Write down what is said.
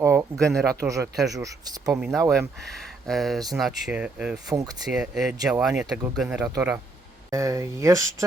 O generatorze też już wspominałem. Znacie funkcję, działanie tego generatora. Jeszcze